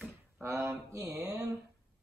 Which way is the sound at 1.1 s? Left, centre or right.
Right.